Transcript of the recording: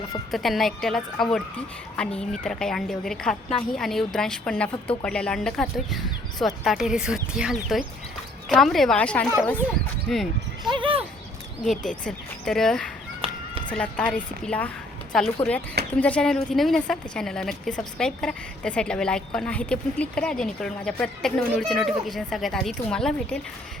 फक्त त्यांना एकट्यालाच आवडती आणि मी तर काही अंडे वगैरे खात नाही आणि रुद्रांश पण ना फक्त उकडलेलं अंड खातोय. सो आत्ता टेरेसवरती हलतोय. थांब रे बाळा, शांत बस. घेते, चल. तर चला, आता रेसिपीला चालू करूयात. तुम्ही जर चॅनलवरती नवीन असाल तर चॅनलला नक्की सबस्क्राईब करा. त्या साईडला बेल आयकॉन आहे, ते पण क्लिक करा, जेणेकरून माझ्या प्रत्येक नवीन व्हिडिओचं नोटिफिकेशन सगळ्यात आधी तुम्हाला भेटेल.